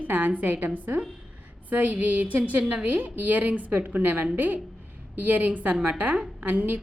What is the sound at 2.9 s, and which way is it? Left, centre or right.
A woman's voice, right.